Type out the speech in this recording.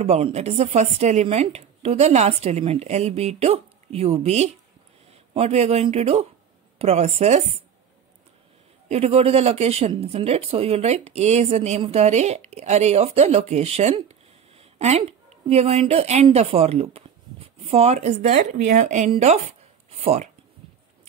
Bound, that is the first element to the last element, LB to UB. What we are going to do? Process. You have to go to the location, isn't it? So you will write A is the name of the array, array of the location, and we are going to end the for loop. For is there, we have end of for.